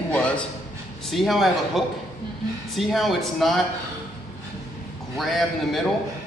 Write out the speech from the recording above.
Was, see how I have a hook? Mm-hmm. See how it's not grabbed in the middle?